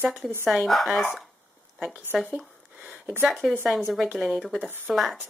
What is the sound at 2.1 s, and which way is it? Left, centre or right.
Speech, centre.